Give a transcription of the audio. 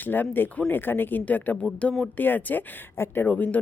দেখুন এখানে কিন্তু একটা বুদ্ধ মূর্তি আছে, একটা রবীন্দ্র।